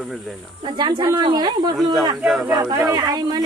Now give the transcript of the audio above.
मिल्दैन। जान्छ म अनि है, बस्नु होला। हुन्छ, बाबु, जाऊ। आएँ।